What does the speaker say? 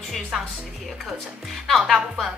去上实体的课程。那我大部分的